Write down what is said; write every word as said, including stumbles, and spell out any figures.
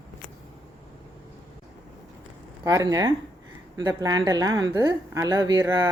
பாருங்கள், இந்த பிளான்டெல்லாம் வந்து அலோவேரா.